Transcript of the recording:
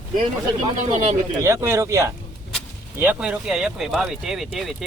21 રૂપિયા, 21 રૂપિયા, 21, 22, 23, 23.